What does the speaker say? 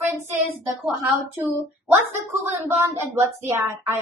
What's the covalent bond and what's the ionic